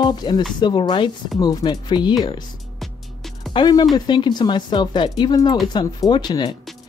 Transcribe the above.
In the civil rights movement for years. I remember thinking to myself that even though it's unfortunate